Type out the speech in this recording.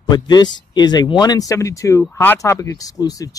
But this is a 1 in 72 Hot Topic exclusive.